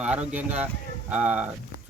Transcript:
ఆరోగ్యంగా.